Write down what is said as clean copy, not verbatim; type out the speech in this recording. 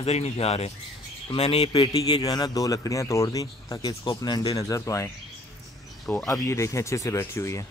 नज़र ही नहीं थे आ रहे। तो मैंने ये पेटी के जो है ना दो लकड़ियाँ तोड़ दी ताकि इसको अपने अंडे नज़र तो आएँ। तो अब ये देखें अच्छे से बैठी हुई है।